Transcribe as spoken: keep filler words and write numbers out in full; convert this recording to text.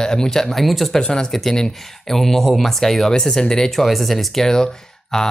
Hay, mucha, hay muchas personas que tienen un ojo más caído, a veces el derecho, a veces el izquierdo.